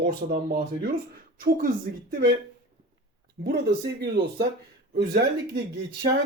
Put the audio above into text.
Borsadan bahsediyoruz. Çok hızlı gitti ve burada sevgili dostlar, özellikle geçen